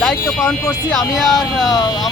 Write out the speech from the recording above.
দায়িত্ব পালন করছি। আমি আর।